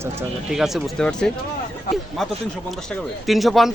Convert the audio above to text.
আচ্ছা আচ্ছা, ঠিক আছে, বুঝতে পারছি। মাত্র 350 টাকা ভাই। 350।